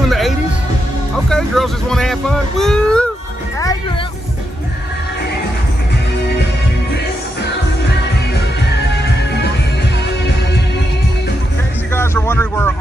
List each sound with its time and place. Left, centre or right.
0.0 s music: centre
1.1 s a sound: centre
8.9 s music: left
11.9 s music: centre